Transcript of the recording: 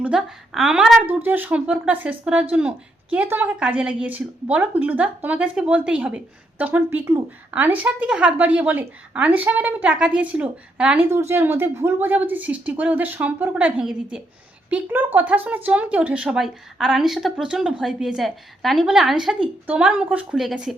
পিকলুদা, আমার আর দুর্জয়ের সম্পর্কটা শেষ করার জন্য কে তোমাকে কাজে লাগিয়েছিল বলো পিকলুদা, তোমাকে আজকে বলতেই হবে। তখন পিকলু আনিশার দিকে হাত বাড়িয়ে বলে, আনিশা ম্যাডামই টাকা দিয়েছিল রানী দুর্জয়ের মধ্যে ভুল বোঝাবুঝি সৃষ্টি করে ওদের সম্পর্কটা ভেঙে দিতে। পিকলুর কথা শুনে চমকে ওঠে সবাই, আর আনিশা তো প্রচণ্ড ভয় পেয়ে যায়। রানী বলে, আনিশাদি তোমার মুখোশ খুলে গেছে।